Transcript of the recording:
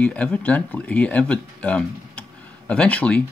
He eventually